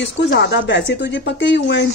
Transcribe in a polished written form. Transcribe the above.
इसको ज़्यादा, वैसे तो ये पके ही हुए हैं।